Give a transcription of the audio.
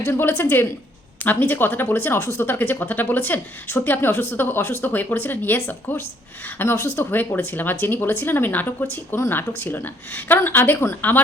একজন বলেছেন যে আপনি যে কথাটা বলেছেন, অসুস্থতার যে কথাটা বলেছেন, সত্যি আপনি অসুস্থ হয়ে পড়েছিলেন? Yes, of course, আমি অসুস্থ হয়ে পড়েছিলাম। আর যিনি বলেছিলেন আমি নাটক করছি, কোনো নাটক ছিল না। কারণ দেখুন, আমার